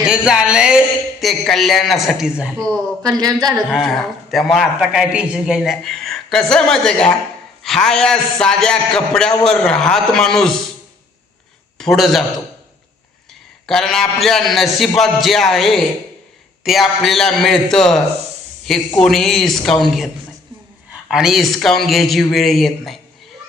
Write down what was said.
जे झालंय ते कल्याणासाठी झालं. हो, कल्याण झालं तुमचं. त्यामुळे आता काय टेन्शन घ्यायचं नाही. कसं आहे माहिती आहे का, हा या साध्या कपड्यावर राहत माणूस पुढं जातो, कारण आपल्या नशिबात जे आहे ते आपल्याला मिळतं, हे कोणीही हिसकावून घेत नाही आणि हिसकावून घ्यायची वेळ येत नाही.